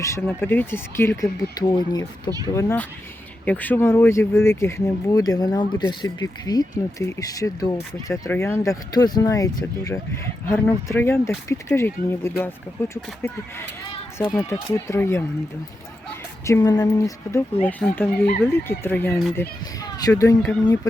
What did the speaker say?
Подивіться, скільки бутонів. Тобто вона, якщо морозів великих не буде, вона буде собі квітнути і ще довго. Ця троянда. Хто знається дуже гарно в трояндах, підкажіть мені, будь ласка, хочу купити саме таку троянду. Чим вона мені сподобалась, вон там є і великі троянди, що донька мені.